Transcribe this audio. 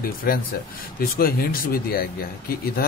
Difference है। तो इसको हिंट्स भी दिया गया है कि इधर।